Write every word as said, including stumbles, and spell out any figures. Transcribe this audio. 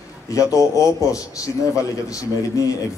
Για το όπως συνέβαλε για τη σημερινή εκδήλωση.